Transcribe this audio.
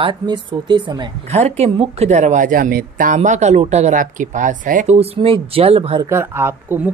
रात में सोते समय घर के मुख्य दरवाजा में तांबा का लोटा अगर आपके पास है तो उसमें जल भरकर आपको मुख्य